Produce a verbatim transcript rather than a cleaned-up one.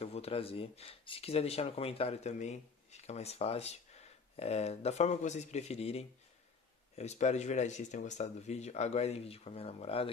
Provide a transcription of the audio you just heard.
Eu vou trazer. Se quiser deixar no comentário também, fica mais fácil. É, da forma que vocês preferirem. Eu espero de verdade que vocês tenham gostado do vídeo. Aguardem vídeo com a minha namorada.